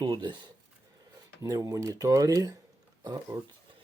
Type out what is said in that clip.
Тут десь. Не в моніторі, а от.